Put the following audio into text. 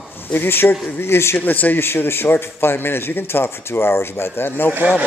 If you shoot, let's say you shoot a short for 5 minutes, you can talk for 2 hours about that, no problem.